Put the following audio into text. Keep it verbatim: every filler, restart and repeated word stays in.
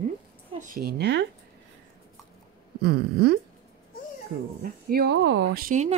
Ja sinä? Mm. Kyllä. Joo, sinä.